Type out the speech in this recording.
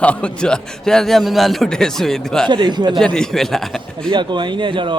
သူကဘုရားတရားများများလုပ်တယ်ဆိုရင် သူကအ ဖြတ်တွေရွက်လာ အပြက်တွေရွက်လာ အဓိကကိုဟန်ကြီးနဲ့ကျတော့။